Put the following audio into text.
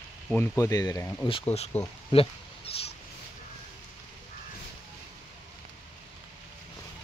उनको दे दे रहे हैं, उसको उसको ले।